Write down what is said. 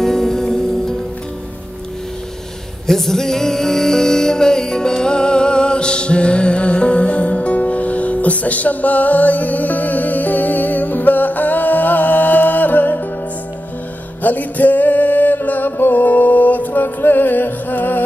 עזרי מעם השם, עושה שמיים וארץ, אל יתן למוט רגליך.